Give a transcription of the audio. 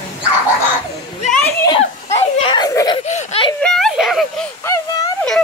Matthew! I found her! I found her! I found her!